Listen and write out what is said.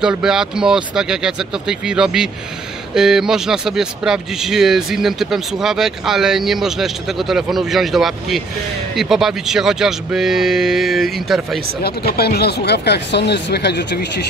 Dolby Atmos, tak jak Jacek to w tej chwili robi. Można sobie sprawdzić z innym typem słuchawek, ale nie można jeszcze tego telefonu wziąć do łapki i pobawić się chociażby interfejsem. Ja tylko powiem, że na słuchawkach Sony słychać rzeczywiście.